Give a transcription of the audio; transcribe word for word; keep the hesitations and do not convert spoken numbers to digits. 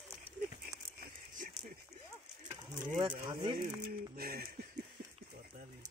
ও এক হাজির।